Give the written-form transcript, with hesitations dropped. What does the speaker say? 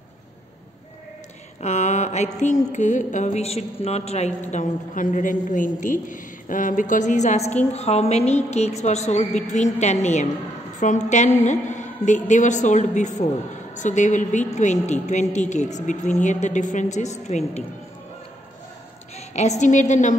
I think we should not write down 120 because he is asking how many cakes were sold between 10 a.m. From 10 they were sold before, so they will be 20 cakes between here. The difference is 20. Estimate the number.